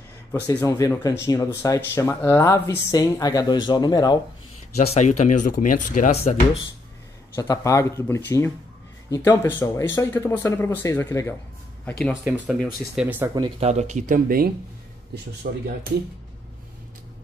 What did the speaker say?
Vocês vão ver no cantinho lá do site, chama Lave 100 H2O numeral. Já saiu também os documentos, graças a Deus. Já tá pago, tudo bonitinho. Então, pessoal, é isso aí que eu tô mostrando pra vocês, olha que legal. Aqui nós temos também o sistema, está conectado aqui também. Deixa eu só ligar aqui.